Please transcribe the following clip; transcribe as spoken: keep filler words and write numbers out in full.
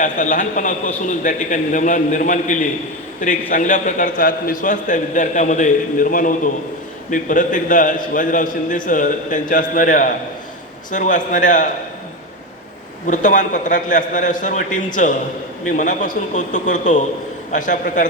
असा लहानपणापासूनच त्या ठिकाणी निर्माण निर्माण केली तर एक चांगल्या प्रकारचा आत्मविश्वास त्या विद्यार्थ्यामध्ये निर्माण होतो. मी परत एकदा शिवाजीराव शिंदे सर, त्यांच्या असणाऱ्या सर्व असणाऱ्या वृत्तमानपत्रातल्या असणाऱ्या सर्व टीमचं मी मनापासून कौतुक करतो. अशा प्रकारचं.